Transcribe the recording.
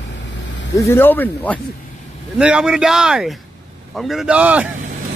Is it open? Why is it? Nigga, I'm gonna die. I'm gonna die.